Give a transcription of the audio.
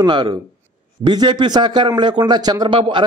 BJP సహకారం లేకుండా చంద్రబాబు.